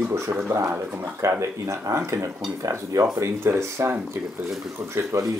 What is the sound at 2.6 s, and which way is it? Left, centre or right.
Speech, right.